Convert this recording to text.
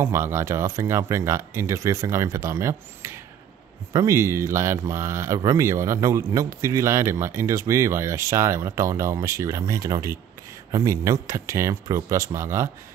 မှာကကျတော့ fingerprint က in display fingerprint ဖြစ်သွားမယ်။ Redmi line မှာ Redmi ရပါတော့ Note 3 line တွေမှာ in display တွေပါရှားတယ်ပေါ့နော်တောင်းတောင်းမရှိဘူး။ဒါပေမဲ့ကျွန်တော်ဒီ Redmi Note 13 Pro Plus မှာက